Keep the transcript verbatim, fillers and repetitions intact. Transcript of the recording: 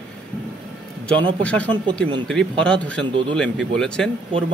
জনপ্রশাসন প্রতিমন্ত্রী ফরহাদ হোসেন দোদুল এমপি বলেছেন, কোরবানি।